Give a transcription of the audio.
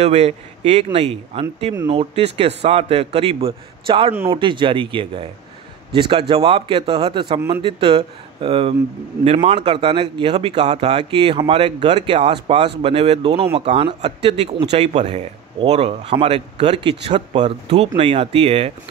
हुए एक नहीं, अंतिम नोटिस के साथ करीब 4 नोटिस जारी किए गए, जिसका जवाब के तहत संबंधित निर्माणकर्ता ने यह भी कहा था कि हमारे घर के आसपास बने हुए दोनों मकान अत्यधिक ऊंचाई पर है और हमारे घर की छत पर धूप नहीं आती है।